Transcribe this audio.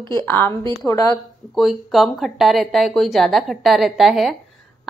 क्योंकि आम भी थोड़ा कोई कम खट्टा रहता है, कोई ज़्यादा खट्टा रहता है।